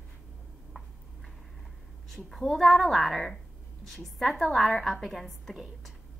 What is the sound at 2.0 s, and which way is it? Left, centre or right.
A woman's voice, centre.